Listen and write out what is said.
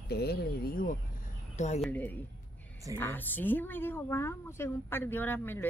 Le digo, todavía le dije. Sí. Así me dijo, vamos, en un par de horas me lo